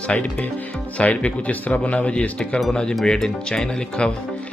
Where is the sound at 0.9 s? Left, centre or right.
Left.